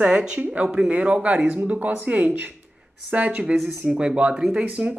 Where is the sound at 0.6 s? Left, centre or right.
Centre.